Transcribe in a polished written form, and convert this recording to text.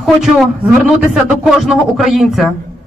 Хочу звернутися до кожного українця.